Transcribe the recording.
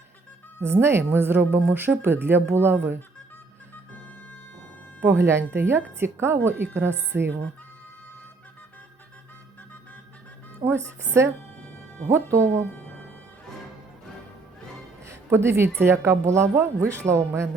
З неї ми зробимо шипи для булави. Погляньте, як цікаво і красиво. Ось все готово. Подивіться, яка булава вийшла у мене.